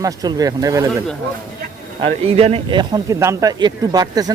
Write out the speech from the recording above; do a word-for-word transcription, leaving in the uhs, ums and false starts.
মাস চলবে এখন অ্যাভেলেবেল। আর ইদানিং এখন কি দামটা একটু বাড়তেছে?